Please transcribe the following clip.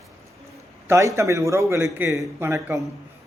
தாய் தமிழ் உறவுகளுக்கு வணக்கம்.